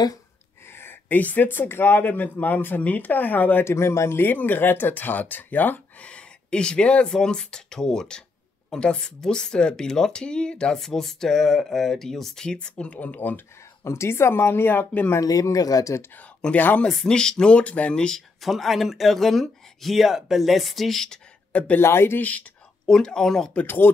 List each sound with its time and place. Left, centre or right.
0.7 s speech: left
3.6 s speech: left
4.2 s speech: left
6.0 s speech: left
12.4 s speech: centre; by 13.4 s left
13.8 s speech: left
15.1 s speech: left
16.5 s speech: left
16.8 s speech: centre
18.4 s speech: centre
21.5 s speech: left
21.8 s speech: left
22.8 s speech: centre